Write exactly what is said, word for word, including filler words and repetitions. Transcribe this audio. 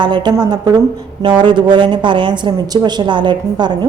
ലാലേട്ടൻ വന്നപ്പോഴും നോറ ഇതുപോലെ തന്നെ പറയാൻ ശ്രമിച്ചു. പക്ഷേ ലാലേട്ടൻ പറഞ്ഞു.